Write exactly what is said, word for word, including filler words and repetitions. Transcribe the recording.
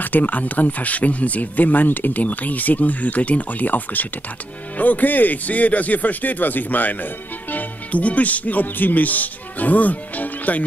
Dem anderen verschwinden sie wimmernd in dem riesigen Hügel, den Olli aufgeschüttet hat. Okay, ich sehe, dass ihr versteht, was ich meine. Du bist ein Optimist. Hm? Dein